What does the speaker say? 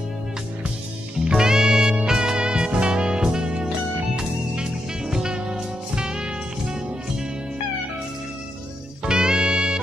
(no speech)